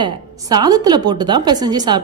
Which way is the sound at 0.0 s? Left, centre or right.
Centre.